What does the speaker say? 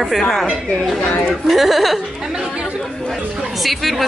Food, huh? Seafood was